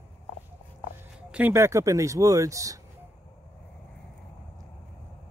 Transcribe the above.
Came back up in these woods.